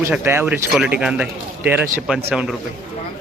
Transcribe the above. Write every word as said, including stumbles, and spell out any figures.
बघू शकता, average quality कांदा आहे, तेराशे पंचावन्न रुपये.